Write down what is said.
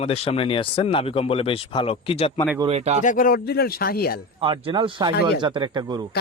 আমাদের সামনে নিয়ে আসছেন, নাভি কম্বলে বেশ ভালো। কি জাত মানে গরু এটা? এটা একবার অরিজিনাল শাহিওয়াল। অরিজিনাল শাহিওয়াল জাতের একটা গরু।